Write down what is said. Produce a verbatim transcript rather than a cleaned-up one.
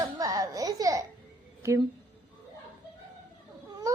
આવે છે. કેમ?